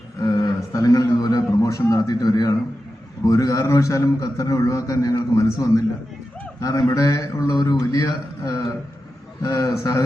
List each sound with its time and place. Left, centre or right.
0.2 s a man's voice: left